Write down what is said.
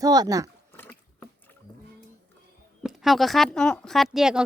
ทอดน่ะ เฮาก็คัดเอาคัดแยกเอา